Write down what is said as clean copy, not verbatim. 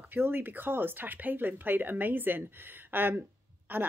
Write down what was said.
Purely because Tash Pavelin played amazing. And